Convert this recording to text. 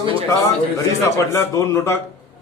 NOTA घरी सापडल्या, दोन नोटा.